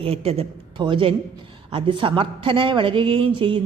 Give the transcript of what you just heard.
ഏറ്റത്. ഭോജൻ അതിസമർത്ഥനായി വളരുകയും ചെയ്യുന്നു.